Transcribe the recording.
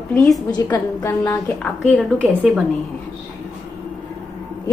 Please मुझे करना कि आपके लड्डू कैसे बने हैं।